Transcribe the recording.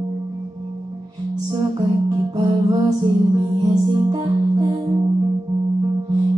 Sua kaikki palvoo silmiesi tähden.